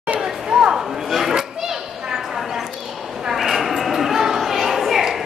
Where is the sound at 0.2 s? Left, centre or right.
Centre.